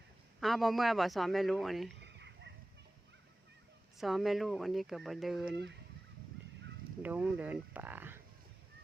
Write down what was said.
อ้าว บ่เมื่อบ่ สองแม่ลูกอันนี้ สองแม่ลูกอันนี้ก็บ่เดินดงเดินป่า